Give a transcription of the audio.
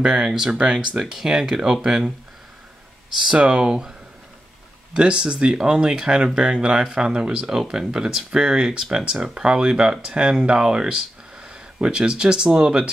Bearings are bearings that can get open. So this is the only kind of bearing that I found that was open, but it's very expensive, probably about $10, which is just a little bit